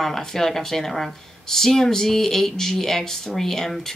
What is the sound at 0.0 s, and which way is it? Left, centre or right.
Speech, centre.